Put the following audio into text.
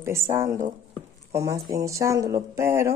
Pesando, o más bien echándolo, pero.